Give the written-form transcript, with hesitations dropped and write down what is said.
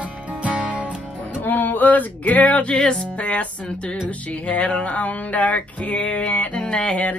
Winona was a girl just passing through. She had a long dark hair and an attitude.